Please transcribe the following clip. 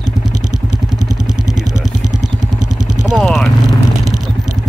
Jesus. Come on.